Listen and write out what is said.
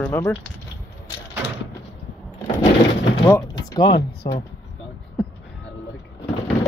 Remember? Well, it's gone, so. It's gone. Had a look.